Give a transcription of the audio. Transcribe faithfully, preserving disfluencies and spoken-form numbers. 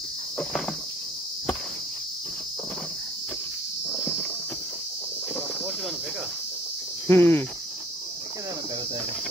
हम्म।